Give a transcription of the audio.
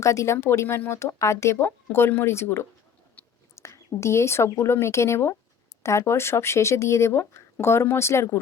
দিলাম পরিমাণ মতো, আর দেব গোলমরিচ গুঁড়ো। দিয়ে সবগুলো মেখে নেব। তারপর সব শেষে দিয়ে দেব গরম মশলার গুঁড়ো।